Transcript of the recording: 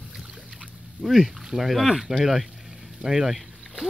喂，拿起来，拿起来，拿起来。